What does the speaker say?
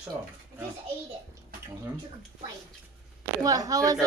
So, I just ate it. Took a bite. What? How was